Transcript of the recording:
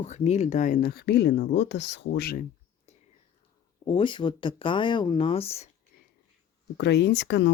Хміль, да, і на хміль, і на лотос схожий. Ось от така у нас українська.